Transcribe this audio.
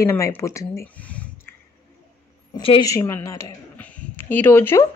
లీనమైపోతుంది. జై శ్రీమన్నారాయణ. ఈరోజు.